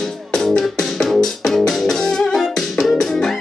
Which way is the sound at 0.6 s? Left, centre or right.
Centre.